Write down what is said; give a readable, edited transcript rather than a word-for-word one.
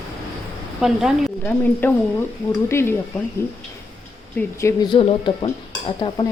15 मिनटं मुरू दिली आपण ही पीठ जे भिजवलं होतं पण आता आपण.